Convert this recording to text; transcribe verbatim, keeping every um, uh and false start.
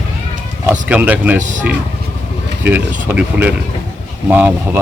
আজকে আমরা এখানে এসেছি যে শরীফুলের মা বাবা।